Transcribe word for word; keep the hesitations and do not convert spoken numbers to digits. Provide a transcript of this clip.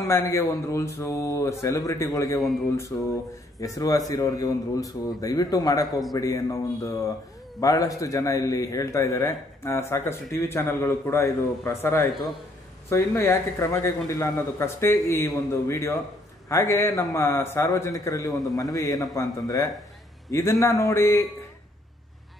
ಮ್ಯಾನ್ಗೆ ಒಂದು ರೂಲ್ಸು, ಸೆಲೆಬ್ರಿಟಿಗಳಿಗೆ ಒಂದು ರೂಲ್ಸು, ಹೆಸರುವಾಸಿ ಇರೋರಿಗೆ ಒಂದು ರೂಲ್ಸು, ದಯವಿಟ್ಟು ಮಾಡೋಕ್ಕೆ ಹೋಗ್ಬೇಡಿ ಅನ್ನೋ ಒಂದು ಭಾಳಷ್ಟು ಜನ ಇಲ್ಲಿ ಹೇಳ್ತಾ ಇದ್ದಾರೆ. ಸಾಕಷ್ಟು ಟಿ ವಿ ಚಾನೆಲ್ಗಳು ಕೂಡ ಇದು ಪ್ರಸಾರ ಆಯಿತು. ಸೊ ಇನ್ನೂ ಯಾಕೆ ಕ್ರಮ ಕೈಗೊಂಡಿಲ್ಲ ಅನ್ನೋದಕ್ಕಷ್ಟೇ ಈ ಒಂದು ವಿಡಿಯೋ. ಹಾಗೆ ನಮ್ಮ ಸಾರ್ವಜನಿಕರಲ್ಲಿ ಒಂದು ಮನವಿ ಏನಪ್ಪ ಅಂತಂದರೆ, ಇದನ್ನ ನೋಡಿ.